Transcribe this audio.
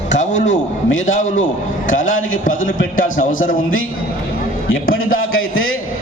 కవులు, మేధావులు కళానికి పదును పెట్టాల్సిన అవసరం ఉంది. ఎప్పటిదాకైతే